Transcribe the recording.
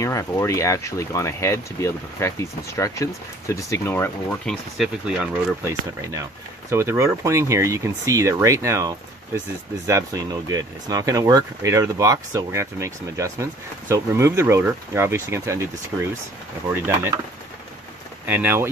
I've already actually gone ahead to be able to perfect these instructions, so just ignore it. We're working specifically on rotor placement right now. So with the rotor pointing here, you can see that right now, this is absolutely no good. It's not going to work right out of the box, so we're going to have to make some adjustments. So remove the rotor. You're obviously going to have to undo the screws. I've already done it. And now what